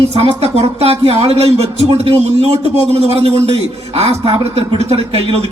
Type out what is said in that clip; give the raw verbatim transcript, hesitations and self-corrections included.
സമസ്ത പുറത്താക്കിയ ആളുകളെയും വെച്ചുകൊണ്ട് നിങ്ങൾ മുന്നോട്ട് പോകുമെന്ന് പറഞ്ഞുകൊണ്ട് ആ സ്ഥാപനത്തെ പിടിച്ചട കയ്യിലൊതുക്കി.